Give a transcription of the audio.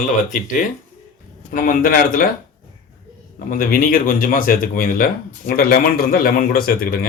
நல்லா வற்றிட்டு நம்ம இந்த நேரத்தில் நம்ம இந்த வினிகர் கொஞ்சமாக சேர்த்துக்குவோம். இதில் உங்கள்கிட்ட லெமன் இருந்தால் லெமன் கூட சேர்த்துக்கிடுங்க.